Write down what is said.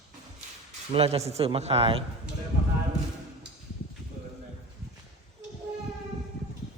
เมื่อไรจะสิซื้อมาขาย บ่ได้มาขาย เปิดเลย